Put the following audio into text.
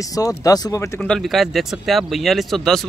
110 रुपये प्रति क्विंटल बिका है, देख सकते हैं आप 4210।